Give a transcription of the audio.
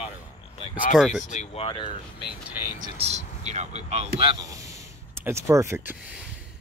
Water on it. Like, It's perfect. Obviously, water maintains its, you know, a level. It's perfect.